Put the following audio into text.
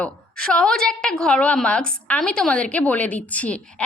সহজ একটা ঘরোয়া মাস্ক আমি তোমাদেরকে বলে দিচ্ছি।